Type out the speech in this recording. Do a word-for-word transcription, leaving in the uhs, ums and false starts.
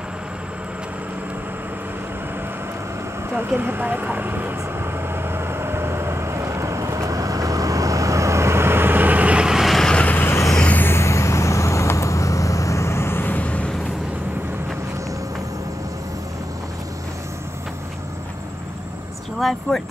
Don't get hit by a car, please. It's July fourteenth.